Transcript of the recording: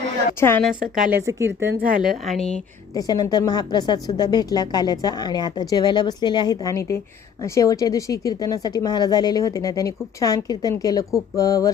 छान असं काल्याचं कीर्तन झालं आणि त्याच्यानंतर महाप्रसादसुद्धा भेटला काल्याचा. आणि आता जेवायला बसलेले आहेत आणि ते शेवटच्या दिवशी कीर्तनासाठी महाराज आलेले होते ना, त्यांनी खूप छान कीर्तन केलं. खूप वर्ष.